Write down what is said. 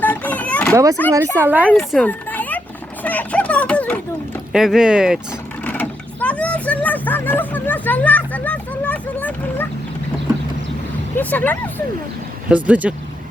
Babası bunları sallar mısın? Çünkü baba duydum. Evet. Salla salla salla salla salla salla salla salla salla. Hiç sallamıyorsun mu? Hızlıca.